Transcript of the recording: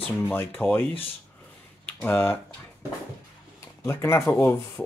Some of my kois. Lucky enough, out of